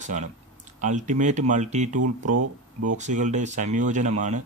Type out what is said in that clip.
ആണ്. Ultimate multi tool pro ബോക്സുകളുടെ സംയോജനമാണ്.